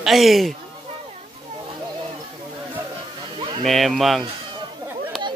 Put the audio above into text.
Memang.